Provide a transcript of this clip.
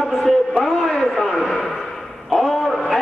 सबसे बड़ा एहसान है। और।